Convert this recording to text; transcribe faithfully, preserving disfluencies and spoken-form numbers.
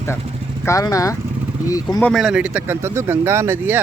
ಕಾರಣ, ಈ ಕುಂಭಮೇಳ ನಡೀತಕ್ಕಂಥದ್ದು ಗಂಗಾ ನದಿಯ.